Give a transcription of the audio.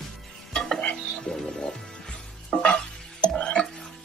Stir it up.